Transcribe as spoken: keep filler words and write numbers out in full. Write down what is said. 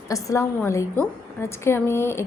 আসসালামু আলাইকুম। আজকে আমি।